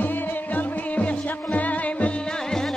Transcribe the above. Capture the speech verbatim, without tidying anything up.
قلبي بيعشق ما يمل.